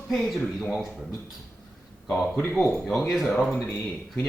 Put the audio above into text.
페이지로 이동하고 싶어요. root. 그리고 여기에서 여러분들이 그냥